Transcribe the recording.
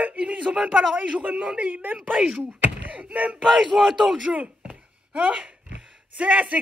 Ils ont même pas leur... Ils jouent même pas, ils jouent. Même pas, ils ont un temps de jeu. Hein? C'est